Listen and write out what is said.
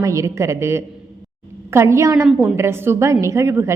இருக்கிறது, கல்யாணம் போன்ற சுப நிகழ்வுகள்.